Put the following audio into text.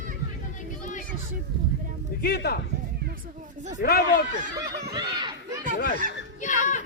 Никита! Играй, Вовчик! Играй!